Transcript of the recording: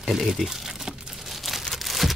NAD.